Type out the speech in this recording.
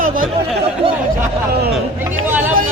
Hindi mo alam.